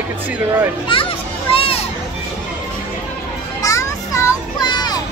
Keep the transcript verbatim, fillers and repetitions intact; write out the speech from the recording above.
I can see the ride. That was quick. That was so quick.